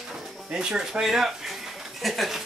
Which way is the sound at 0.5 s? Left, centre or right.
Centre.